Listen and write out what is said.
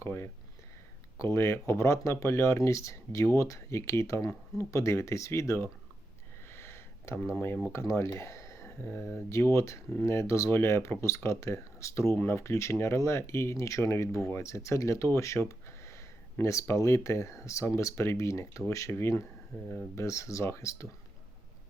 Коли обратна полярність, діод, який там, ну, подивитись відео там на моєму каналі, діод не дозволяє пропускати струм на включення реле, і нічого не відбувається. Це для того, щоб не спалити сам безперебійник, тому що він без захисту.